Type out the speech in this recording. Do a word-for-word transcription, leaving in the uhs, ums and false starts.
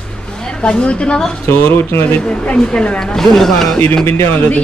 കഞ്ഞി ഊറ്റുന്നത്, ചോറ് ഊറ്റുന്നത്. ഇതെന്ത് സാധനം? ഇരുമ്പിന്റെ ആണല്ലോ ഇത്.